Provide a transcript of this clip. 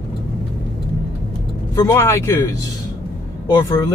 For more haikus, or for